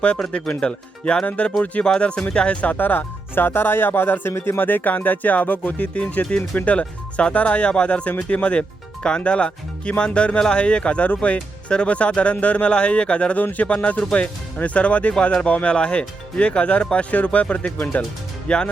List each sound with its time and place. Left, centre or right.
0.0 s speech: left
2.7 s speech: left
3.3 s speech: left
5.8 s speech: left
13.3 s speech: left
14.0 s speech: left
14.6 s speech: left
18.4 s speech: left